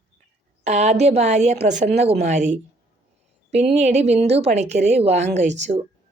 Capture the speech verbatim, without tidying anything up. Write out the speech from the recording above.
ആദ്യ ഭാര്യ പ്രസന്നകുമാരി. പിന്നീട് ബിന്ദു പണിക്കരെ വിവാഹം കഴിച്ചു.